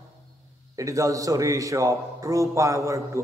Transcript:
It is also ratio of true power to